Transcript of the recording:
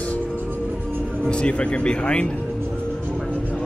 Let me see if I can behind.